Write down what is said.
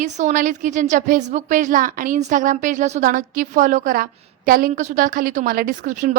Sonali's किचनच्या Facebook पेजला आणि Instagram पेजला सुद्धा नक्की फॉलो करा. त्या लिंकसुद्धा खाली तुम्हाला डिस्क्रिप्शन.